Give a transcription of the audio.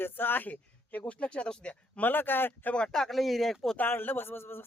आहे. हे गोष्ट लक्षात असू द्या. मला काय, हे बघा, टाकलं युरिया एक पोता आणलं, बस बस बस.